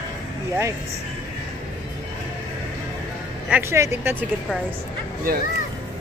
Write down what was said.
Yikes. Actually, I think that's a good price. Yeah.